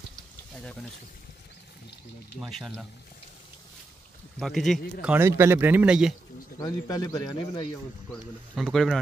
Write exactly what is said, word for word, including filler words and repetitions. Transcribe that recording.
माशाअल्लाह। बाकी जी खाने में पहले बिरयानी बनाइए। हाँ जी, पहले बिरयानी बनाई है, हून पकौड़े बनाए। हून पकौड़े।